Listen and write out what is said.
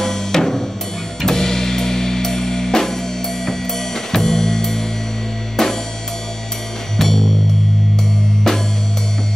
(no speech)